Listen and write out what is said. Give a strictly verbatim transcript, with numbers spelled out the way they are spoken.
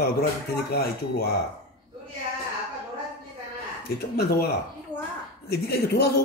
놀아줄 테니까 이쪽으로 와. 놀이야, 아빠 놀아준대잖아. 이제 조금만 더 와. 이리 와. 그러니까 네가 이거 돌아서.